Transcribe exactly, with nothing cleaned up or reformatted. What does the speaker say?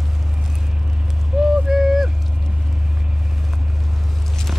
Joder.